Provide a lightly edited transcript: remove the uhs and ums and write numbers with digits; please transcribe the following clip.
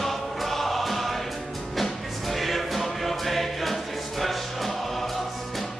Pride. It's clear from your vacant expressions.